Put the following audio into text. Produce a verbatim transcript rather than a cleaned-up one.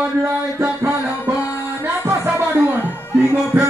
Right a Calabar. Me a pass a bad one. Big up.